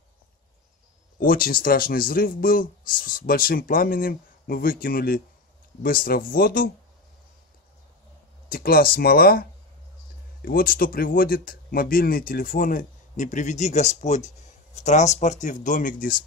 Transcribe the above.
Очень страшный взрыв был с большим пламенем. Мы выкинули быстро в воду. Текла смола. И вот что приводит мобильные телефоны. Не приведи Господь в транспорте, в доме, где